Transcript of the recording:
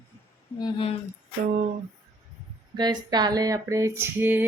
તો ગાઈસ, કાલે આપણે છે.